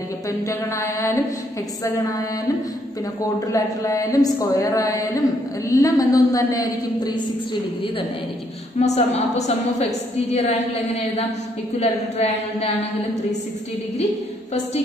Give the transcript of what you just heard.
Pentagon ആയാലും hexagon ആയാലും പിന്നെ ക്വാഡ്രിലാറ്ററൽ ആയാലും സ്ക്വയർ ആയാലും എല്ലാം എന്തൊന്നും തന്നെ ആയിരിക്കും, 360 ഡിഗ്രി തന്നെ ആയിരിക്കും. അപ്പോൾ some of exterior angle എങ്ങനെ എഴുതാം? ഇക്വിലാറ്ററൽ ട്രയാങ്കിളിന്റെ ആണെങ്കിലും 360 ഡിഗ്രി. ഫസ്റ്റ്.